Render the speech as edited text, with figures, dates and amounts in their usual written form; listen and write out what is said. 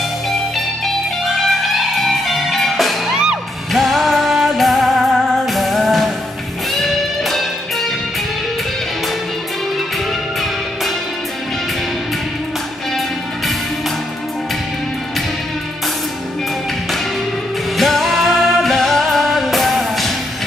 La la la. La la la.